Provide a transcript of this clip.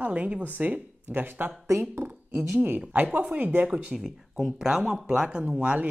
Além de você gastar tempo e dinheiro. Aí qual foi a ideia que eu tive? Comprar uma placa no